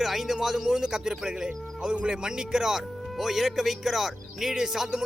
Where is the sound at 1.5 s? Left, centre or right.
Right.